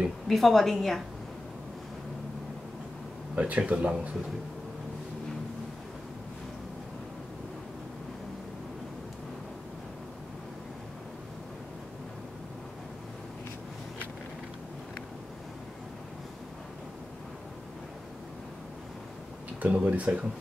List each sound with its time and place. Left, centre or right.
0.3 s a woman's voice: centre
3.3 s speech: right
19.6 s speech: right